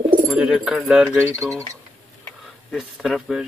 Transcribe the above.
मुझे देखकर डर गई तो इस तरफ बैठ।